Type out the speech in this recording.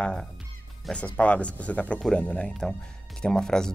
essas palavras que você está procurando, né? Então, aqui tem uma frase.